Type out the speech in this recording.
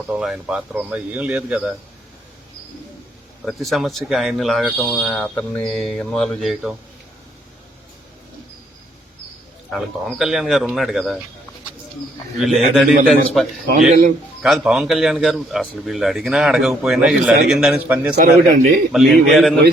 ఆయన పాత్ర ఉందా? ఏం లేదు కదా. ప్రతి సమస్యకి ఆయన్ని లాగటం, అతన్ని ఇన్వాల్వ్ చేయటం. వాళ్ళు పవన్ కళ్యాణ్ గారు ఉన్నాడు కదా, వీళ్ళు ఏది అడిగితే అది కాదు, పవన్ కళ్యాణ్ గారు అసలు వీళ్ళు అడిగినా అడగకపోయినా వీళ్ళు అడిగిన దాన్ని స్పందిస్తున్నారు. ఒకటండి. మళ్ళీ ఎన్టీఆర్ ఎందుకు?